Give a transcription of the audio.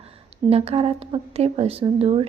नकारात्मकतेपासून दूर.